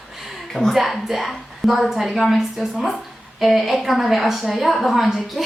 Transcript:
Come on. Da, da. Daha detaylı görmek istiyorsanız ekrana ve aşağıya daha önceki